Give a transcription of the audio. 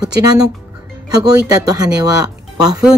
こちらの羽子板と羽は和風